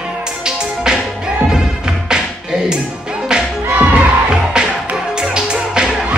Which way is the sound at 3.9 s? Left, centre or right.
Centre.